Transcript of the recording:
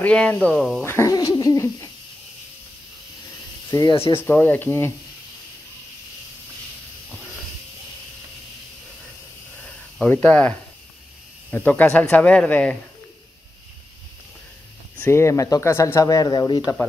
Riendo. Sí, así estoy aquí. Ahorita me toca salsa verde. Sí, me toca salsa verde ahorita para